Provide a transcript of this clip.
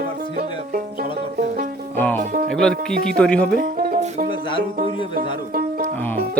ও, এগুলো কি কি তৈরি হবে? এগুলো ঝাড়ু তৈরি হবে, ঝাড়ু। ও।